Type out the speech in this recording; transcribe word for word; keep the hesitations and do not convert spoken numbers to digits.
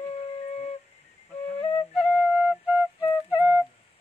पत्थर में।